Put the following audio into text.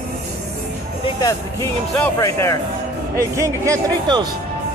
I think that's the king himself right there. Hey, King of Cantaritos.